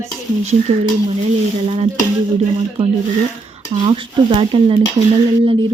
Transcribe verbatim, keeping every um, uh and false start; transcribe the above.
ಮೆಣಸಿನ್ಕಾಯಿ ಮನೇಲೇ ಇರಲ್ಲ, ನಾನು ತಂಗಿ ವೀಡಿಯೋ ಮಾಡ್ಕೊಂಡಿರೋದು. ಅಷ್ಟು ಘಾಟಲ್ಲಿ ನನಗೆ ಕಣ್ಣಲ್ಲೆಲ್ಲ ನೀರು.